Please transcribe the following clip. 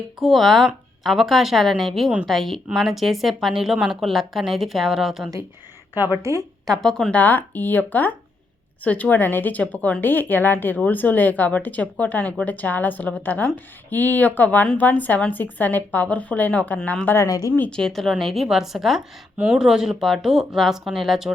ఎక్కువ అవకాశాలు అనేవి ఉంటాయి. మనం చేసే పనిలో మనకు లక్ అనేది ఫేవర్ అవుతుంది. కాబట్టి తప్పకుండా ఈ యొక్క స్విచ్ వర్డ్ అనేది చెప్పుకోండి. ఎలాంటి రూల్స్ లేవు కాబట్టి చెప్పుకోవటానికి కూడా చాలా సులభతరం. ఈ యొక్క 1176 అనే పవర్ఫుల్ అయిన ఒక నంబర్ అనేది మీ చేతిలో అనేది వరుసగా 3 రోజుల పాటు రాసుకునేలా చూడండి.